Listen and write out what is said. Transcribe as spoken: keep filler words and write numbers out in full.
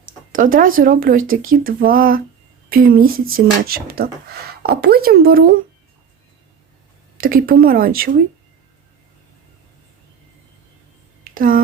Одразу роблю ось такі два півмісяці начебто. А потім беру такий помаранчевий. Так.